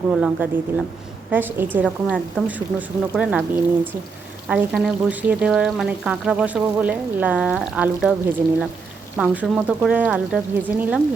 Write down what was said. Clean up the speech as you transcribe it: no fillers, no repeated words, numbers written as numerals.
লঙ্কা দিয়ে দিলাম। ব্যাস, এই যে এরকম একদম শুকনো শুকনো করে নামিয়ে নিয়েছি। আর এখানে বসিয়ে দেওয়ার মানে কাঁকড়া বসাবো বলে আলুটাও ভেজে নিলাম, মাংসর মতো করে আলুটা ভেজে নিলাম।